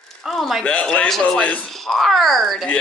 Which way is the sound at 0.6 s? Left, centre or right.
Left.